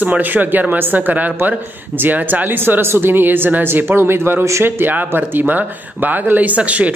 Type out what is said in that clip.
મળશે 11 માસના કરાર પર, જ્યાં 40 વર્ષ સુધીની એજના જે પણ ઉમેદવારો છે તે આ ભરતીમાં ભાગ લઈ શકશે.